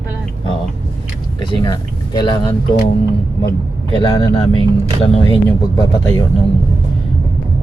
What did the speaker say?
Oo. Kasi nga, kailangan na naming planuhin yung pagpapatayo ng